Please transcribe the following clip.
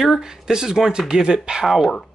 Here, this is going to give it power.